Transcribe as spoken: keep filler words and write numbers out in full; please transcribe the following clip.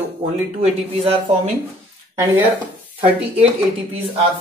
Only two A T Ps are forming, and here thirty-eight A T Ps are.